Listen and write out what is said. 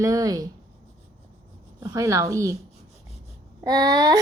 เลย แล้วค่อยเหลาอีก เออ